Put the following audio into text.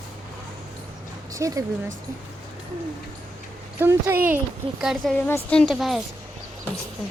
शेत बी मस्त आहे. तुमचं हे इकडचं बी मस्त आहे आणि ते बाहेरचं मस्त आहे.